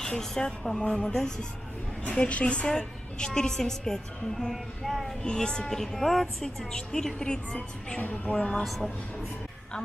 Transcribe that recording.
60, по-моему, да, здесь? 5,60, 4,75. Угу. И есть и 3,20, и 4,30. В общем, любое масло. А